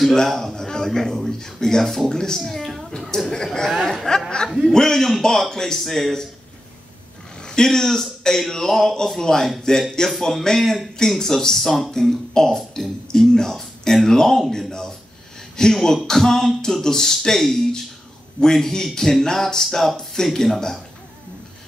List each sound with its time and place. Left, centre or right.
0.0 s a man's voice: centre
3.1 s a man's voice: centre
7.4 s a man's voice: centre